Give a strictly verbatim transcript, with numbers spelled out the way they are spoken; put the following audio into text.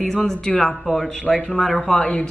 These ones do not budge, like no matter what you do.